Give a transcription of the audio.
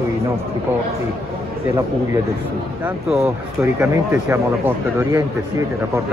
I nostri porti della Puglia e del Sud. Intanto storicamente siamo la porta d'Oriente, siete la porta